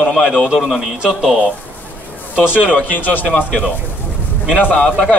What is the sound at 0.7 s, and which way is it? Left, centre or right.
Speech, centre.